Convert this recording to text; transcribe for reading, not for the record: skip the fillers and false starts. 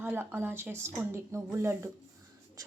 అలా చేసుకోండి నువ్వుల లడ్డు.